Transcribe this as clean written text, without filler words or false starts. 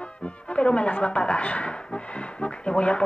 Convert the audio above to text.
Pero me las va a pagar. Le voy a